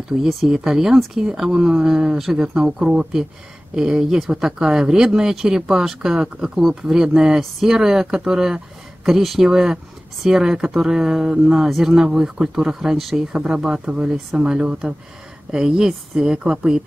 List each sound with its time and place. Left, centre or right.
0.2 s speech: centre